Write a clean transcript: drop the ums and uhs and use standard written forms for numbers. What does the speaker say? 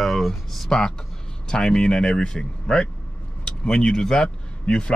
Spark, timing and everything, right? When you do that, you flash.